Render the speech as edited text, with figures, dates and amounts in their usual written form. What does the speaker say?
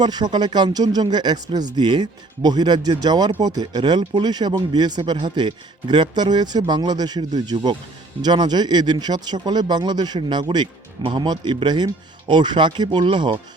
সকালে কাঞ্চনজঙ্ঘা এক্সপ্রেস দিয়ে বহিরাজ্যে যাওয়ার পথে রেল পুলিশ এবং বিএসএফের হাতে গ্রেপ্তার হয়েছে বাংলাদেশের দুই যুবক। জানা যায়, এদিন সাত সকালে বাংলাদেশের নাগরিক মোহাম্মদ ইব্রাহিম ও সাকিব উল্লাহ।